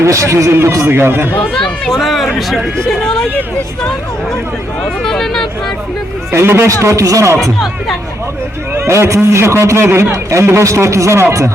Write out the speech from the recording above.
55 259 da geldi. Ona vermişim. Şenol'a gitmiş lan. Babam hemen parfüme koşuyor. 55 416. Evet, hızlıca kontrol edelim. 55 416.